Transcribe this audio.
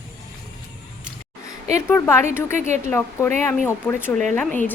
এরপর বাড়ি ঢুকে গেট লক করে আমি ওপরে চলে এলাম। এই যে।